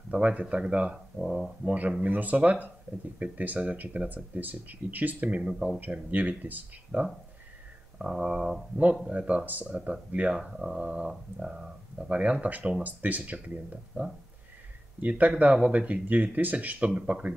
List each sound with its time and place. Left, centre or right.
0.1 s speech: right
1.1 s speech: centre
1.7 s speech: right
5.4 s speech: centre
5.9 s speech: right
8.0 s speech: centre
9.0 s speech: right
10.3 s speech: centre
12.2 s speech: right